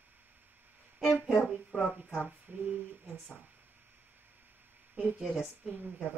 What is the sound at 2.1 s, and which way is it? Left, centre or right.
Speech, right.